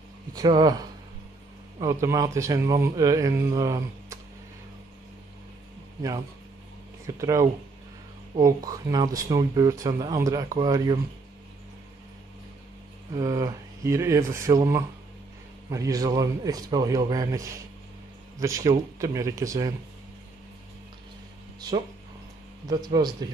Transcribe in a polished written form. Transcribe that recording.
Ik ga automatisch en ja, getrouw ook na de snoeibeurt van de andere aquarium hier even filmen, maar hier zal een echt wel heel weinig verschil te merken zijn. Zo, dat was de.